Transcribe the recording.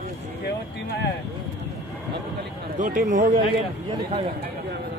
Team आया है, दो टीम हो गया, ये लिखा गया।